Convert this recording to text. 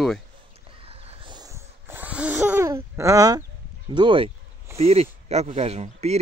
Duvaj. A? Duvaj. Piri, kako kažemo? Piri.